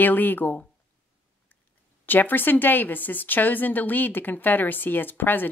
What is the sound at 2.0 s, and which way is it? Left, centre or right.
Speech, left.